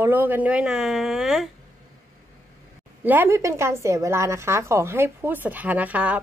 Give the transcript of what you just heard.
Follow กันด้วยนะ และไม่เป็นการเสียเวลานะคะ ขอให้ผู้ศรัทธานะคะ